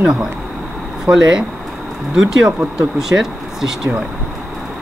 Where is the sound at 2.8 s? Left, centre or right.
Centre.